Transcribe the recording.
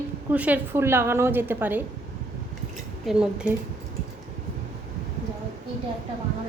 ক্রুশের ফুল লাগানো যেতে পারে এর মধ্যে। এইটা একটা বানানো।